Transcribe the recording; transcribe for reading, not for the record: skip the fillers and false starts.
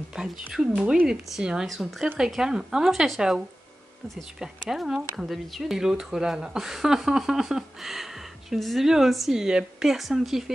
Pas du tout de bruit les petits, hein. Ils sont très très calmes. Ah mon chachao. C'est super calme, hein, comme d'habitude. Et l'autre là, là. Je me disais bien aussi, il n'y a personne qui fait.